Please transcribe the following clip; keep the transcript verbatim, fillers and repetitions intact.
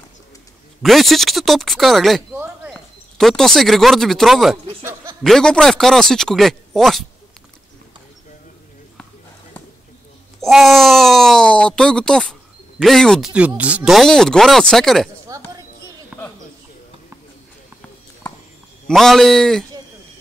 Гледай всичките топки вкара, гледай. Той то се е Григор Димитров, бе. Гледай го прави, вкара всичко, гледай. О! О, той е готов. Гледай и от, и от долу, отгоре, от всякъде. Мали!